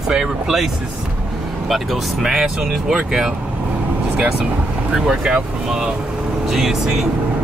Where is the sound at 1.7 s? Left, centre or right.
Centre.